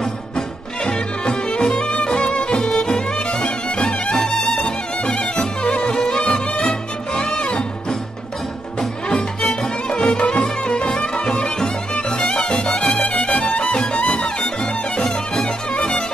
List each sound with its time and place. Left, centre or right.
0.8 s music: left
9.4 s music: centre
9.8 s music: left